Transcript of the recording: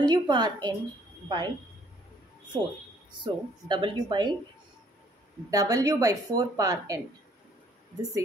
W power n by 4. So W by 4 power n. This